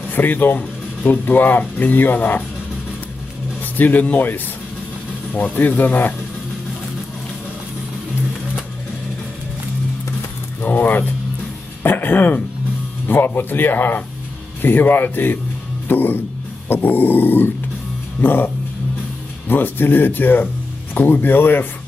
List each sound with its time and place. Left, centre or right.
0.1 s speech: left
3.7 s speech: left
10.6 s a sound: left
11.8 s throat clearing: left
13.1 s speech: left